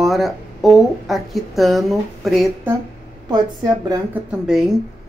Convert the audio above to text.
Ou a Kitano preta, pode ser a branca também.